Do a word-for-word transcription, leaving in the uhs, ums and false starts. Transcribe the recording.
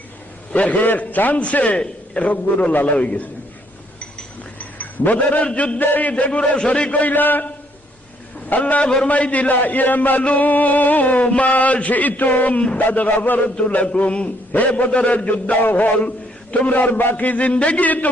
এক এক চান্সে এক এক গুরু লালা হয়ে গেছে। বদরের যুদ্ধে যেগুলো শরিক হইলা, আল্লাহ ফরমাই দিলা, ইয়ামালু মা শি'তুম কাদ গাফারতু লাকুম। হে বদরের যোদ্ধা হল, তোমরার বাকি জিন্দেগি।